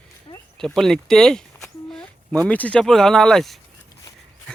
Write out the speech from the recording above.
चप्पल निघते. मम्मीची चप्पल घालून आलायस.